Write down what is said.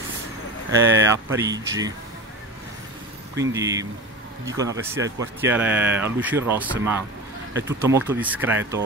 A Parigi. Quindi dicono che sia il quartiere a luci rosse, ma è tutto molto discreto.